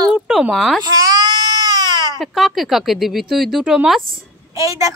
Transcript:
দুটো মাছ? হ্যাঁ। তা কাকে কাকে দিবি তুই দুটো মাছ? এই দেখো।